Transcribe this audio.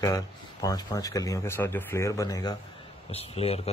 पांच पांच कलियों के साथ जो फ्लेयर बनेगा उस फ्लेयर का।